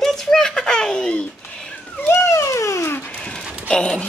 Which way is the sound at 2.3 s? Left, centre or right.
Left.